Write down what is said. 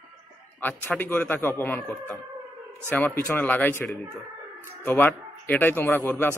আচ্ছাটি করে তাকে অপমান করতাম, সে আমার পিছনে লাগাই ছেড়ে দিত। তো বাট এটাই তোমরা করবে।